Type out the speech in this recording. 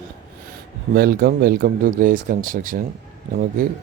Welcome to Grace Construction. நமக்கு.